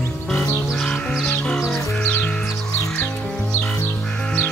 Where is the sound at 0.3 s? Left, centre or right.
Centre.